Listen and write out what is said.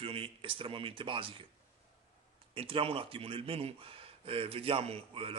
Estremamente basiche. Entriamo un attimo nel menu, vediamo la